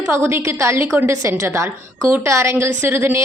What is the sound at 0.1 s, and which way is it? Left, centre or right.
A woman's voice, right.